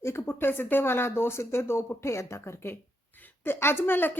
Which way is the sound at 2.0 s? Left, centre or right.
Left.